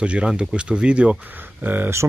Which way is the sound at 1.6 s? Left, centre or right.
Right.